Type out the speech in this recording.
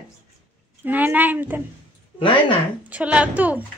ᱱᱟᱭ, ᱱᱟᱭ ᱢᱮᱛᱟᱭ ᱢᱮ᱾ ᱱᱟᱭ, ᱱᱟᱭ᱾ ᱪᱷᱳᱞᱟ ᱩᱛᱩ᱾